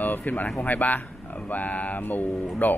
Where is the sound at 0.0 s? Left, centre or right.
Left.